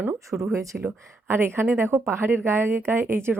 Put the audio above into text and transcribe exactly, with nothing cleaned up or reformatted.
শুরু হয়েছিল। আর এখানে দেখো পাহাড়ের গায়ে গায়ে এই যে।